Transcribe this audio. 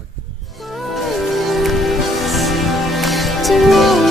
To